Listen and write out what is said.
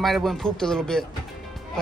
Might have went pooped a little bit.